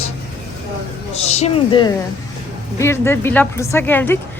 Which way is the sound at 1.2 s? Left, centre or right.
Centre.